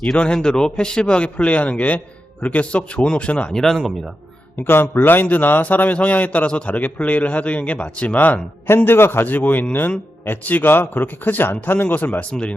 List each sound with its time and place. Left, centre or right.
0.0 s a man's voice: centre
3.5 s speech: centre
4.5 s a man's voice: left
8.6 s a man's voice: left
12.3 s a man's voice: centre